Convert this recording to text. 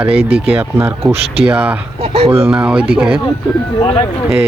আর এইদিকে আপনার কুষ্টিয়া, খুলনা ওইদিকে।